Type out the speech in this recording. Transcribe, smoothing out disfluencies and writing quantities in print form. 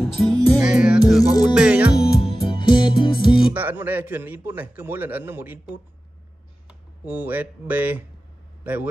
Nghe thử qua USB nhá. Chúng ta ấn vào đây là chuyển input này, cứ mỗi lần ấn là một input. USB. Đây.